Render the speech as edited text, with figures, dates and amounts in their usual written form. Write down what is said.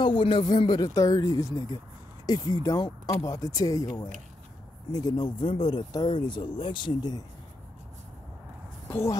Know what November the 3rd is, nigga? If you don't, I'm about to tell your ass. Nigga, November the 3rd is election day. Poor.